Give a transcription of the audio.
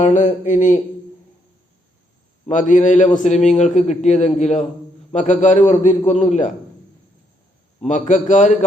ഇനി മദീനയിലെ മുസ്ലിമീങ്ങൾക്ക് കിട്ടിയതെങ്കിലോ മക്കക്കാർ വെറുതെ ഇരിക്കൊന്നുമില്ല. മക്കക്കാർ.